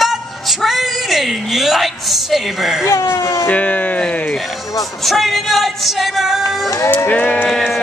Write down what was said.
Training lightsaber! Yay! Yay! You're welcome. Training lightsaber! Yay!